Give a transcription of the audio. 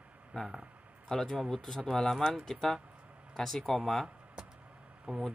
Nah, kalau cuma butuh satu halaman, kita kasih koma. Kemudian.